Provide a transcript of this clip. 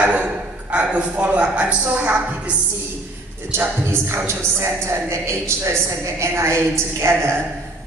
I will follow up. I'm so happy to see the Japanese Cultural Center and the Ageless and the NIA together.